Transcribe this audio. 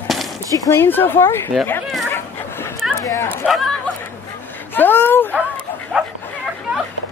Is she clean so far? Yep. Yeah. Go!